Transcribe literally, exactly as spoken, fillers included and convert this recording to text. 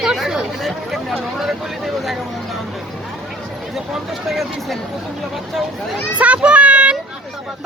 পঞ্চাশ টাকা দিয়েছেন, কতগুলো বাচ্চা উঠছে। সাফওয়ান।